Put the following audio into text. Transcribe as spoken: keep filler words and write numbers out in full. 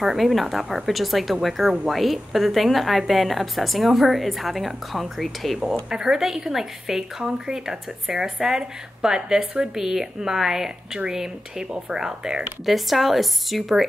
Part, maybe not that part, but just like the wicker white. But the thing that I've been obsessing over is having a concrete table. I've heard that you can like fake concrete, that's what Sarah said, but this would be my dream table for out there. This style is super